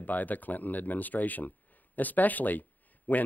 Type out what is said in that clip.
By the Clinton administration, especially when